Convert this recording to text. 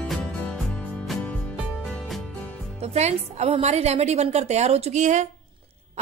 तो फ्रेंड्स, अब हमारी रेमेडी बनकर तैयार हो चुकी है।